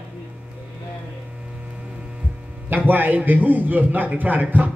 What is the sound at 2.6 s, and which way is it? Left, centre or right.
A man's voice, right.